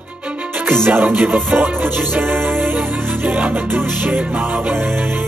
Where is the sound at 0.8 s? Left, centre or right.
Right.